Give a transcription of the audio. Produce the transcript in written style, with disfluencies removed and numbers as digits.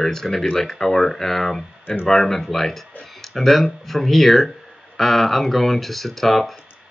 It's going to be like our environment light. And then from here, I'm going to set up.